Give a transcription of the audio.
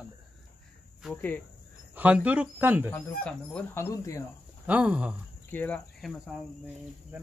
ඕකේ හඳුරු කන්ද. හඳුරු කන්ද. මොකද හඳුන් තියෙනවා. කියලා එහෙම මේ.